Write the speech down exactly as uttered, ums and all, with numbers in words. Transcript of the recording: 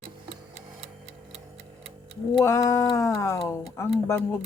Wow! Ang bango.